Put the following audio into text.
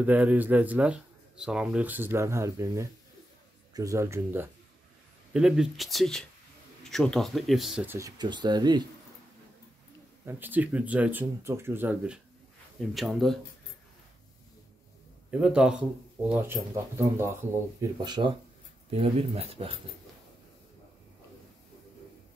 Dəyərli izləyicilər, salamlayırıq sizlərin hər birini gözəl gündə. Belə bir kiçik iki otaqlı ev sizə çəkib göstəririk. Yəni kiçik büdcə üçün çox gözəl bir imkandır. Evə daxil olarkən qapıdan daxil olub birbaşa belə bir mətbəxdir.